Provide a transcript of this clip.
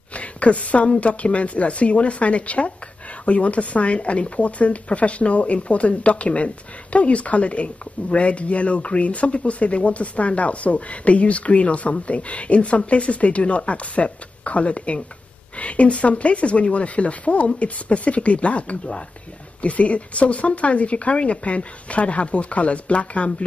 Because some documents, like, so you want to sign a check or you want to sign an important professional, important document, don't use colored ink, red, yellow, green. Some people say they want to stand out, so they use green or something. In some places, they do not accept colored ink. In some places, when you want to fill a form, it's specifically black. Black, yeah. You see, so sometimes if you're carrying a pen, try to have both colors, black and blue.